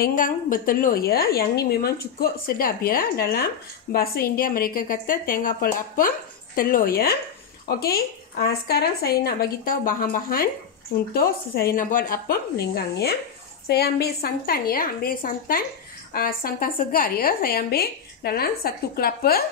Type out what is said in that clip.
Lenggang bertelur ya. Yang ni memang cukup sedap ya. Dalam bahasa India mereka kata tengah apam telur ya. Okey, sekarang saya nak bagi tahu bahan-bahan untuk saya nak buat apam lenggang ya. Saya ambil santan ya, ambil santan, santan segar ya. Saya ambil dalam satu kelapa.